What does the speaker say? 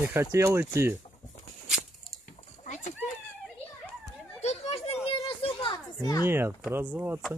Не хотел идти? А теперь тут можно не разуваться. Нет, разуваться.